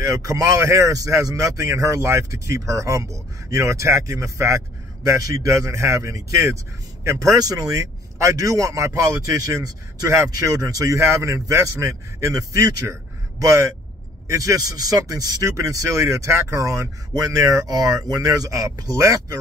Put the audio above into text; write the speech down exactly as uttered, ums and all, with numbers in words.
Uh, Kamala Harris has nothing in her life to keep her humble, you know, attacking the fact that she doesn't have any kids. And personally, I do want my politicians to have children, so you have an investment in the future. But it's just something stupid and silly to attack her on when there are, when there's a plethora.